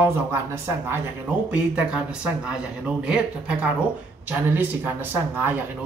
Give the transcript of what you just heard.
င်းဆောင်က25%ပရိသတ်က25%နဲ့တစ်ဖက်ကတော့ journalist တွေက25%